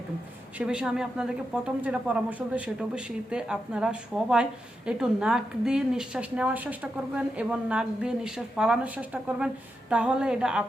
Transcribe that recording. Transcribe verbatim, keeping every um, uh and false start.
সে বিষয়ে আমি আপনাদেরকে প্রথম যেটা পরামর্শ দেব সেটা হবে, শীতে আপনারা সবাই একটু নাক দিয়ে নিঃশ্বাস নেওয়ার চেষ্টা করবেন এবং নাক দিয়ে নিঃশ্বাস পালানোর চেষ্টা করবেন, তাহলে এটা।